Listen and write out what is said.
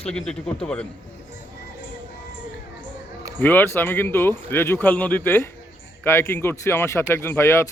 আসলে কিন্তু এটি করতে পারেন। ভিউয়ার্স, আমি কিন্তু রেজুখাল নদীতে কায়াকিং করছি। আমার সাথে একজন ভাইয়া আছে।